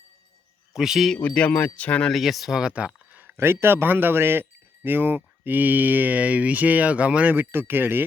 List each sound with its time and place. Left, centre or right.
0.7 s a man's voice: centre
1.2 s speech: left
2.1 s speech: centre
3.3 s speech: right
7.5 s speech: right